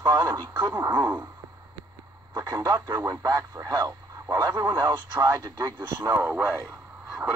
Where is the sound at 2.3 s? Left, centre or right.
Right.